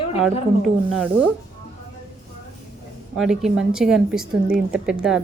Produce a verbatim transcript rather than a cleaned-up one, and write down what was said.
ఆడుకుంటూ ఉన్నాడు. వాడికి మంచిగా అనిపిస్తుంది ఇంత పెద్ద.